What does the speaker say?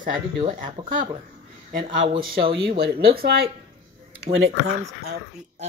Decided to do an apple cobbler. And I will show you what it looks like when it comes out the oven.